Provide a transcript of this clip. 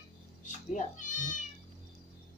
Shibia.